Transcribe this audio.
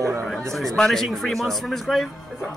So he's banishing 3 monsters from his grave.